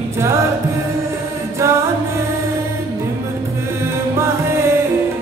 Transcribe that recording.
जग जाने निमख महे।